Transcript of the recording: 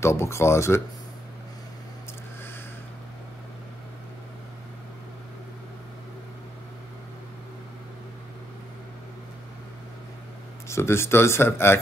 Double closet. So this does have